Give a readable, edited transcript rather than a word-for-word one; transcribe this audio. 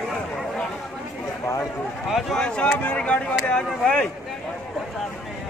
आ जाओ साहब, मेरी गाड़ी वाले आ जाए भाई।